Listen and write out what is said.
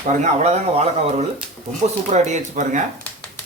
பாருங்கள், அவ்வளோதாங்க வாழைக்காய் வறுவல் ரொம்ப சூப்பராக ரெடி ஆயிடுச்சு பாருங்கள்.